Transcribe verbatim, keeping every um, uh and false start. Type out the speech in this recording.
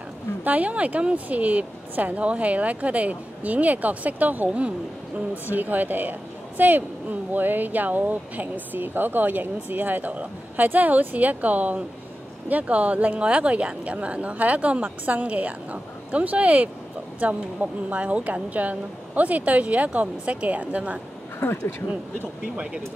但係因為今次成套戲咧，佢哋演嘅角色都好唔唔似佢哋啊，即係唔會有平時嗰個影子喺度咯，係真係好似一個一個另外一個人咁樣咯，係一個陌生嘅人咯。咁所以就唔唔係好緊張咯，好似對住一個唔識嘅人啫嘛。嗯。你同邊位嘅對手？